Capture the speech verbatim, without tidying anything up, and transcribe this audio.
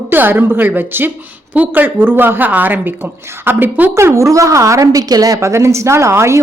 அரும்புகள் வச்சு பூக்கள் உருவாக ஆரம்பிக்கும். அப்படி பூக்கள் உருவாக ஆரம்பிக்கல, பதினஞ்சு நாள் ஆயும்.